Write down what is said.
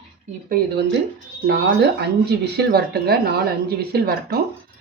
இப்போ இது வந்து 4-5 விசில் வரட்டுங்க. 4-5 விசில் வரட்டும்.